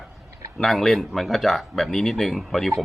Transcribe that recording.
นั่งเล่นมันก็จะแบบนี้นิดนึงพอดีผม